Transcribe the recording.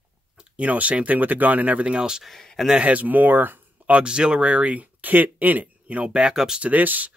You know, same thing with the gun and everything else. And that has more auxiliary kit in it. You know, backups to this.